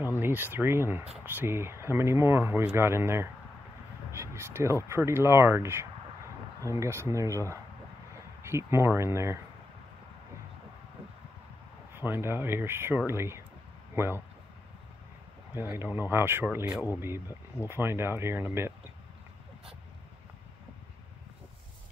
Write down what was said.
On these three and see how many more we've got in there. She's still pretty large. I'm guessing there's a heap more in there. Find out here shortly. Well, I don't know how shortly it will be, but we'll find out here in a bit.